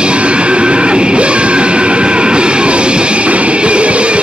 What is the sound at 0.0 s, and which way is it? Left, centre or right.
Music, right.